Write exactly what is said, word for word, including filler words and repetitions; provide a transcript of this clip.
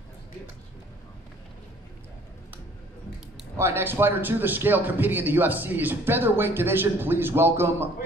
All right, next fighter to the scale competing in the U F C's featherweight division. Please welcome.